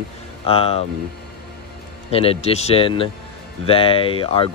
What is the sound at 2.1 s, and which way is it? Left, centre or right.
Speech, left.